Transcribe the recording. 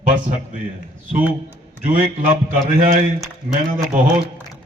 بچ سکدے آ۔ سو جو ایہہ کلب کر رہیا ہے، میں ایہناں دا بہت